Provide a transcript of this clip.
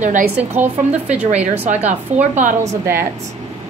They're nice and cold from the refrigerator, so I got 4 bottles of that.